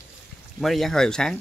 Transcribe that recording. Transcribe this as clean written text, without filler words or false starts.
Mới đi dán hơi hồi sáng.